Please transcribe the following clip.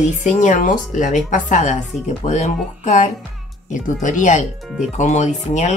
Diseñamos la vez pasada, así que pueden buscar el tutorial de cómo diseñar.